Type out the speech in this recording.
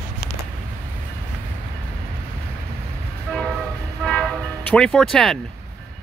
2410.